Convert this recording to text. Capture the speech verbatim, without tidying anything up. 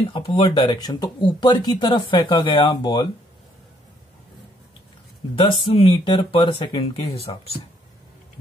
Upward direction, तो ऊपर की तरफ फेंका गया बॉल दस मीटर पर सेकंड के हिसाब से।